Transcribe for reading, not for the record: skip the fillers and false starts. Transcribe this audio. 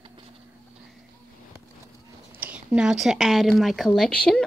Now to add in my collection,